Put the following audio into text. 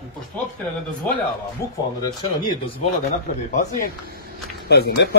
I pošto opština ne dozvoljava, bukvalno rečeno nije dozvolila da naprave bazen, ne znam, ne.